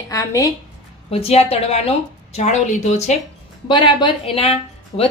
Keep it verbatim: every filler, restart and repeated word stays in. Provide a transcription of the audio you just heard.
આ મેં ભજીયા તળવાનો જાળો લીધો છે. બરાબર એના.